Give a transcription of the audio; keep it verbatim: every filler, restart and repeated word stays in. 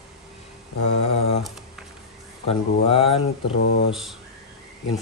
Uh, panduan, terus.